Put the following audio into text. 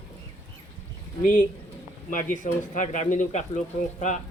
मी माझी संस्था ग्रामीण विकास लोकसंस्था.